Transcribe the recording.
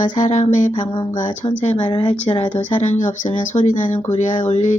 사람의 방언과 천사의 말을 할지라도 사랑이 없으면 소리나는 구리와 울릴